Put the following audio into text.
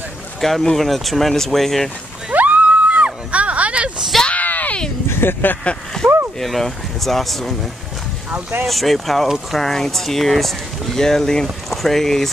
God moving in a tremendous way here. I'm unashamed! You know, it's awesome, man. Straight power, crying, tears, yelling, praise.